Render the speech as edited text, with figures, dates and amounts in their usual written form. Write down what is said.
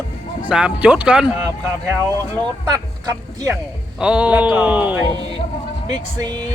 สามจุดก่อน ครับ ครับ แถวโลตัสคำเที่ยง โอ้ แล้วก็ไอ้บิ๊กซี